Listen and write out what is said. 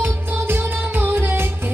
Frutto di un amore che